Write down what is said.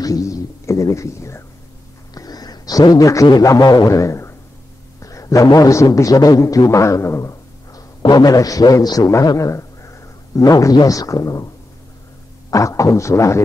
Figli e delle figlie. Segno che l'amore semplicemente umano, come la scienza umana, non riescono a consolare.